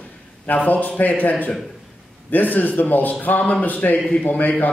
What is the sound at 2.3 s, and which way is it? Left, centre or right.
A man's voice, left.